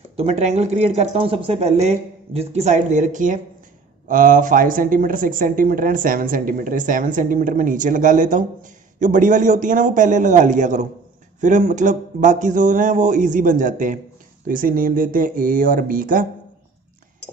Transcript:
तो मैं triangle create करता हूँ सबसे पहले, जिसकी साइड दे रखी है 5 centimetre, 6 centimetre and 7 centimetre. 7 centimetre मैं नीचे लगा लेता हूँ। जो बड़ी वाली होती है ना वो पहले लगा लिया करो, फिर मतलब बाकी जो है वो ईजी बन जाते हैं। तो इसे नेम देते हैं ए और बी का।